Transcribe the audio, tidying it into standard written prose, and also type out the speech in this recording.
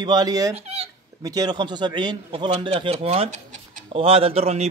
النيباليه 275، قفلها بالاخير اخوان. وهذا الدرة.